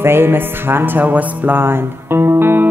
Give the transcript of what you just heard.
Famous hunter was blind.